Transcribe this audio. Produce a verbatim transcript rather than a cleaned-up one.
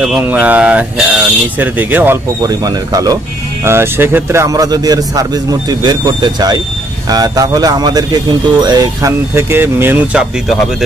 এবং নিচের দিকে অল্প পরিমাণের কালো। সেক্ষেত্রে আমরা যদি এর সার্ভিস মোডটি বের করতে চাই, তাহলে আমাদেরকে কিন্তু এখান থেকে মেনু চাপ দিতে হবে।